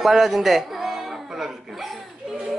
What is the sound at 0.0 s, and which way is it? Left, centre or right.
Speech, centre.